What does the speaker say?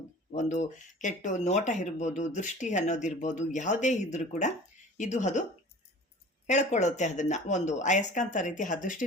ಒಂದು ಕೆಟ್ಟ ನೋಟ ಇರ್ಬೋದು, ದೃಷ್ಟಿ ಅನ್ನೋದಿರ್ಬೋದು, ಯಾವುದೇ ಇದ್ದರೂ ಕೂಡ ಇದು ಅದು ಹೇಳ್ಕೊಳ್ಳುತ್ತೆ. ಅದನ್ನು ಒಂದು ಅಯಸ್ಕಾಂತ ರೀತಿ ಆ ದೃಷ್ಟಿ.